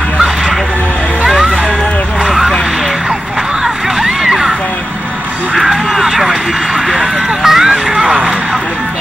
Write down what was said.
Yeah, the whole world.